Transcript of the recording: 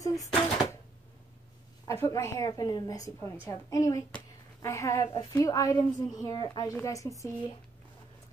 And stuff. I put my hair up in a messy ponytail. Anyway, I have a few items in here. As you guys can see,